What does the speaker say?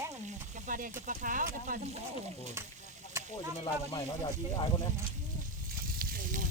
จำปาแดงจำปาขาวจำปาชมพู โอ้ยจะเป็นลายใหม่เนาะยาที่อายคนนี้